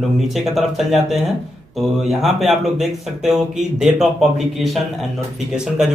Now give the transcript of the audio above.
लोग नीचे की तरफ चल जाते हैं तो यहाँ पे आप लोग देख सकते हो कि date of publication and notification का जो